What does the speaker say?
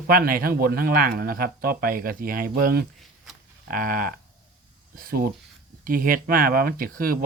ฟันให้ทั้งบนทั้งล่างแล้วนะครับ ต่อไปก็สิให้เบิ่ง สูตรที่เฮ็ดมาว่ามันจะคือ